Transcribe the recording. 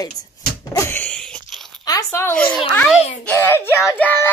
I saw one in your hand. I scared you.